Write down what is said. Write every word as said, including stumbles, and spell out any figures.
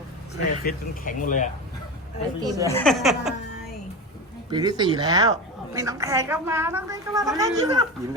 แช่ฟิตจนแข็งหมดเลยอ่ะ ไอติม ปีที่สี่แล้วนี่น้องแทนก็มา น้องแทนก็มา น้องแทนยิ้มแล้ว ยิ้ม.